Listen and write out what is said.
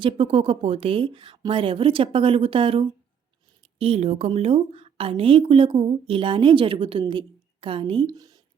చెప్పుకోకపోతే మరెవరు చెప్పగలుగుతారు? ఈ లోకంలో అనేకులకు ఇలానే జరుగుతుంది. కానీ.